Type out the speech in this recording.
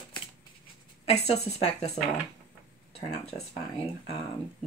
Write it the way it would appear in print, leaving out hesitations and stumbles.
I still suspect this will turn out just fine.